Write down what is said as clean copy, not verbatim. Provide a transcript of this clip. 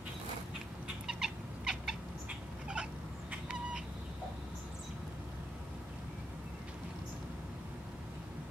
(no speech)